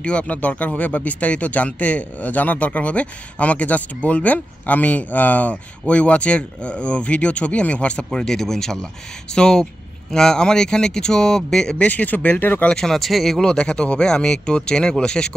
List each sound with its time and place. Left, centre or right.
0.0 s speech: centre
11.8 s speech: left
12.6 s speech: centre